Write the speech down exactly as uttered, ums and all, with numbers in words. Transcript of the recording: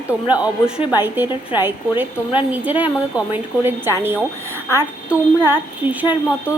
তোমরা অবশ্যই বাড়িতে এটা ট্রাই করে তোমরা নিজেরাই আমাকে কমেন্ট করে জানিও। আর তোমরা তৃষার মতো।